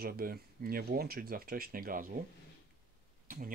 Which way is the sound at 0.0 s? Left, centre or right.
Right.